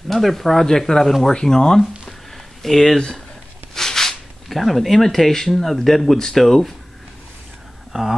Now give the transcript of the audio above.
Another project that I've been working on is kind of an imitation of the Deadwood stove.